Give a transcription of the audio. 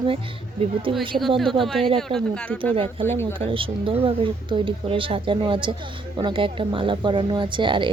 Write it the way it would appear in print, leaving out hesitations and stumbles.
বিভূতিভূষণ বন্দ্যোপাধ্যায়ের একটা মূর্তি তো দেখালাম, ওখানে সুন্দরভাবে তৈরি করে সাজানো আছে, ওনাকে একটা মালা পরানো আছে। আর।